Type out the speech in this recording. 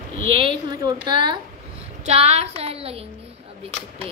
ये इसमें total 4 cell लगेंगे, आप देख सकते हैं।